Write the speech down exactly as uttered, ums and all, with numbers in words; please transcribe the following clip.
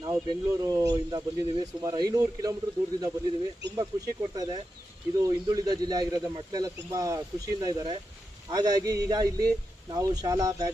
ನಾವು ಬೆಂಗಳೂರು ಇಂದ ಬಂದಿದ್ದೀವಿ. ಸುಮಾರು ಐನೂರು ಕಿಲೋಮೀಟರ್ ದೂರದಿಂದ ಬಂದಿದ್ದೀವಿ. ತುಂಬ ಖುಷಿ ಕೊಡ್ತಾ ಇದೆ. ಇದು ಹಿಂದುಳಿದ ಜಿಲ್ಲೆ ಆಗಿರೋದು, ಮಕ್ಕಳೆಲ್ಲ ತುಂಬ ಖುಷಿಯಿಂದ ಇದ್ದಾರೆ. ಹಾಗಾಗಿ ಈಗ ಇಲ್ಲಿ ನಾವು ಶಾಲಾ ಬ್ಯಾಗ್.